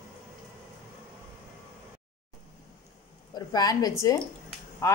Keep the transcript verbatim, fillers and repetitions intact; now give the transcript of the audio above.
ஒரு பேன் வச்சு.